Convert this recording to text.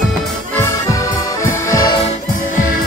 (no speech)